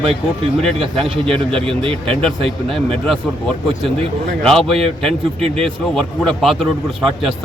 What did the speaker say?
కోట్లు ఇమీడియట్గా శాంక్షన్ చేయడం జరిగింది. టెండర్స్ అయిపోయినాయి. మద్రాస్ వరకు వర్క్ వచ్చింది. రాబోయే 10-15 డేస్లో వర్క్ కూడా పాత రోడ్డు కూడా స్టార్ట్ చేస్తారు.